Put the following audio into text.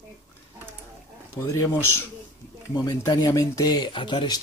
Podríamos momentáneamente atar esto.